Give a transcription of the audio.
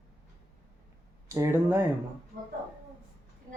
ఏడుందా ఏమో. మొత్తం.